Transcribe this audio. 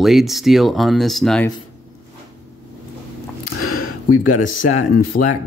Blade steel on this knife. We've got a satin flat